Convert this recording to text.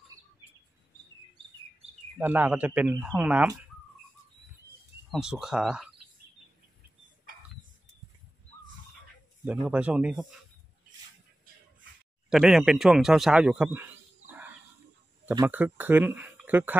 ด้านหน้าก็จะเป็นห้องน้ำ ห้องสุขา เดินเข้าไปช่วงนี้ครับ ตอนนี้ยังเป็นช่วงเช้าๆอยู่ครับ จะมาคึกคืนคึกคัก